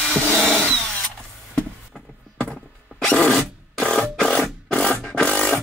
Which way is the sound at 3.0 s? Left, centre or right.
Left.